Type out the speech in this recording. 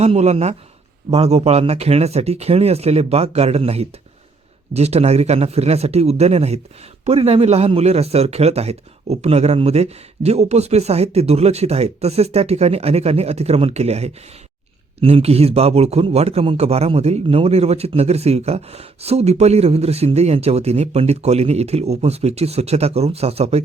लहान मुलांना, बाळगोपाळांना खेळण्यासाठी खेळणी असलेले बाग, गार्डन नाहीत. ज्येष्ठ नागरिकांना फिरण्यासाठी उद्याने नाहीत. परिणामी लहान मुले रस्त्यावर खेळत आहेत. उपनगरांमध्ये जे ओपन स्पेस आहेत ते दुर्लक्षित आहेत. तसेच त्या ठिकाणी अनेकांनी अतिक्रमण केले आहे. नेमकी हीच बाब ओळखून वार्ड क्रमांक 12मधील नवनिर्वाचित नगरसेविका सौ दीपाली रवींद्र शिंदे यांच्या वतीने पंडित कॉलनी येथील ओपन स्पेसची स्वच्छता करून साफसफाई.